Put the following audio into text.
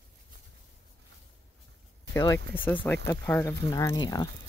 I feel like this is like the part of Narnia.